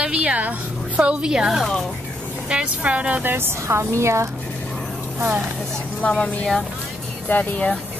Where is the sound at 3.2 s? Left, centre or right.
Right.